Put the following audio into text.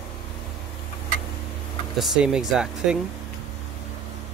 The same exact thing.